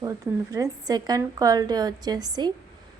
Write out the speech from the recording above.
పోతుంది friends. Second quality వచ్చేసి.